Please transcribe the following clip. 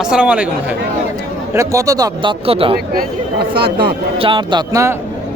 আসসালামু আলাইকুম ভাই, এটা কত দাঁত? দাঁত কটা? চার দাঁত। চার দাঁত না?